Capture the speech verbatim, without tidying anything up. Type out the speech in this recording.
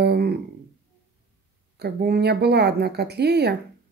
Как бы у меня была одна каттлея.